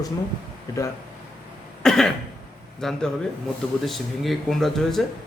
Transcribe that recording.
প্রশ্ন, এটা জানতে হবে। মধ্যপ্রদেশ ভেঙে কোন রাজ্য হয়েছে?